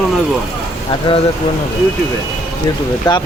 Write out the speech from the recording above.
18,000 পূরণ হবে ইউটিউবে। তা।